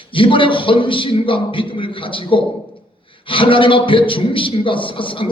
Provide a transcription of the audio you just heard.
이번에 헌신과 믿음을 가지고 하나님 앞에 중심과 사상을.